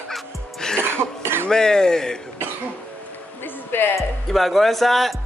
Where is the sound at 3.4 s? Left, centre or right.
Left.